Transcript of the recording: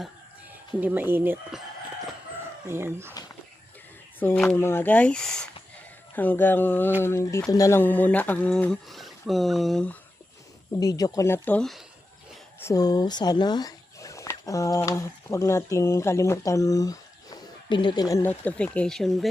Hindi mainit. Ayan. So mga guys, hanggang dito na lang muna ang video ko na to. So sana huwag natin kalimutan pindutin ang notification bell.